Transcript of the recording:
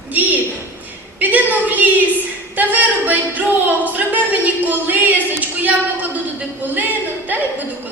Дід, піди но в ліс та вирубай дров, зроби мені колисочку, я покладу туди полину та й буду.